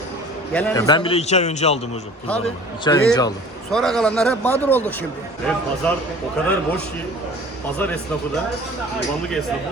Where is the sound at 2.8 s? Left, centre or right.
Centre.